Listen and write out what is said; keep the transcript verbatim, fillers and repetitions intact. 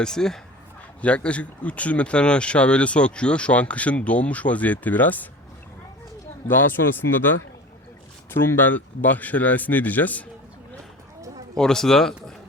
Şelalesi. Yaklaşık üç yüz metreden aşağı böyle su akıyor. Şu an kışın donmuş vaziyette biraz. Daha sonrasında da Trümmelbach Şelalesi'ne gideceğiz. Orası da